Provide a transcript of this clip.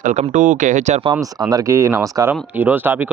Welcome to KHR farms. అందరికీ నమస్కారం. ఈరోజు టాపిక్.